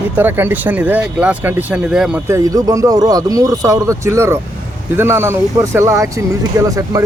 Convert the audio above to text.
ಈ ಥರ ಕಂಡೀಷನ್ ಇದೆ, ಗ್ಲಾಸ್ ಕಂಡೀಷನ್ ಇದೆ. ಮತ್ತು ಇದು ಬಂದು ಅವರು 13,000ದ ಚಿಲ್ಲರು. ಇದನ್ನು ನಾನು ಊಫರ್ಸ್ ಎಲ್ಲ ಹಾಕ್ಸಿ, ಮ್ಯೂಸಿಕ್ ಎಲ್ಲ ಸೆಟ್ ಮಾಡಿ.